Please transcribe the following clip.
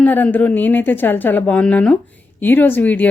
ఉన్నారు అందరూ? నేనైతే చాలా చాలా బాగున్నాను. ఈరోజు వీడియో.